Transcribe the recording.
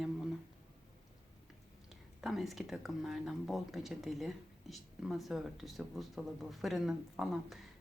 Bunu. Tam eski takımlardan bol peçeteli, işte masa örtüsü, buzdolabı, fırını falan.